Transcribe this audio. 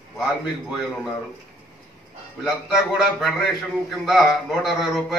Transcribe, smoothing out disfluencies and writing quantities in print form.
వాల్మీకి బోయలు ఉన్నారు. వీళ్ళంతా కూడా ఫెడరేషన్ కింద 160 రూపాయలు.